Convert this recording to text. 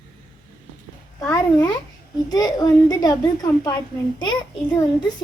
பாருங்க, இது வந்து டபுள் கம்பார்ட்மெண்ட்டு, இது வந்து.